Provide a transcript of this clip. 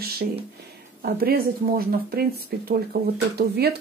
Обрезать можно, в принципе, только вот эту ветку.